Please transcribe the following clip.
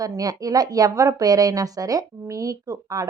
కన్య, ఇలా ఎవరి పేరైనా సరే మీకు ఆడ.